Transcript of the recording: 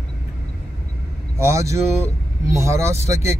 आज महाराष्ट्र के।